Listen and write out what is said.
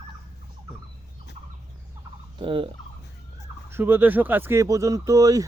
তো শুভ দর্শক, আজকে এ পর্যন্তই।